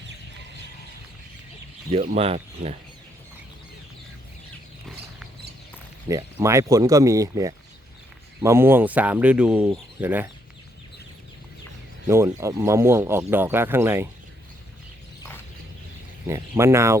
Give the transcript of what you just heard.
เยอะมากนะ เนี่ยไม้ผลก็มีเนี่ย มะม่วงสามฤดูเห็นไหม โน่นมะม่วงออกดอกแล้วข้างใน เนี่ยมะนาว